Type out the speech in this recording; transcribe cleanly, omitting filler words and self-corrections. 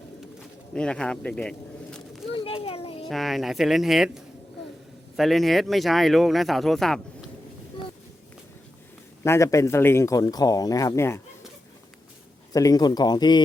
นี่นะครับ เด็ก นู่นได้เลย ๆ ใช่ไหน Siren Head Siren Head ไม่ใช่ลูกนะเสาโทรศัพท์ น่าจะเป็นสลิงขนของนะครับ เนี่ย สลิงขนของที่